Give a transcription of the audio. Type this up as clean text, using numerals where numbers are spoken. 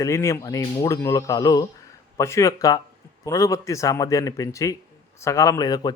Selenium అనే మూడు మూలకాలు పశువు యొక్క పునరుత్పత్తి సామర్థ్యాన్ని పెంచి సకాలంలో ఎదకు.